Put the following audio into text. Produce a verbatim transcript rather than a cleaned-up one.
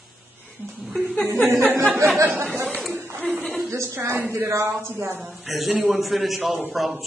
Just trying to get it all together. Has anyone finished all the problem